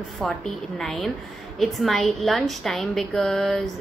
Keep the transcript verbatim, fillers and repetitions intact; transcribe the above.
Forty-nine. It's my lunch time because.